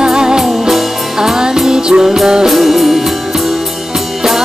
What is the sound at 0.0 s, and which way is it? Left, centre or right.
Music, right.